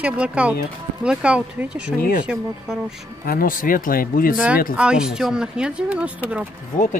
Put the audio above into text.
Blackout. Нет. Blackout, видишь, они все будут хорошие. Оно светлое, будет да? светло. А из темных нет 90 дроп? Вот.